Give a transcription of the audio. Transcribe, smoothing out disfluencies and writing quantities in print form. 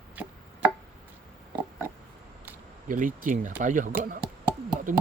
Yo licing dah, payoh gak nok tumbuk.